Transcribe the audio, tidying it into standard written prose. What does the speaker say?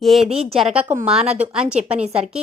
ఏది జరగకు మానదు అని చెప్పనేసరికి.